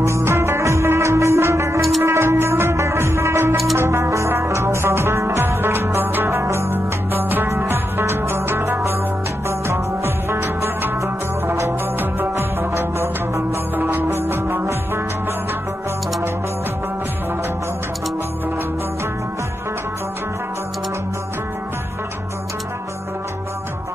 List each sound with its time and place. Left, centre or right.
0.0 s music: right
12.0 s music: right
12.7 s music: right
13.7 s music: right